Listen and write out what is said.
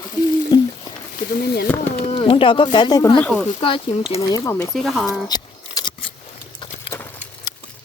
Muốn cho có cái tay của nó. Cứ coi chỉ một chuyện mà nhớ bằng mẹ xí cái họ.